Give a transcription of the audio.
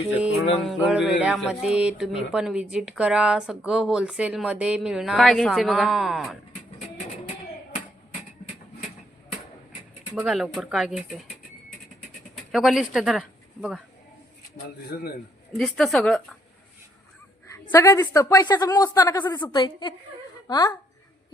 हे मंगळवेढ्यामध्ये तुम्ही पण विजिट करा, सगळं होलसेल मध्ये मिळणार काय घ्यायचंय बघा. सामान. बघा लवकर काय घ्यायचंय. हे बघा, लिस्ट धरा बघा. मला दिसत नाही ना. दिसतं सगळं, सगळं दिसतं. पैशाचं मोजताना कसं दिसतंय? हा.